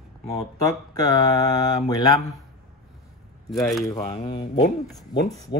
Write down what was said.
1 tấc 15, dày khoảng 4 4.